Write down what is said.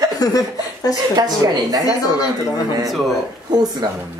確かに長そうないとダメだね。そう。ホースだもんな。